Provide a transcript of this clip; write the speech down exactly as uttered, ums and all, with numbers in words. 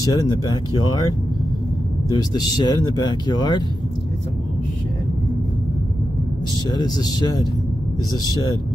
Shed in the backyard. There's the shed in the backyard. It's a little shed. A shed is a shed is a shed.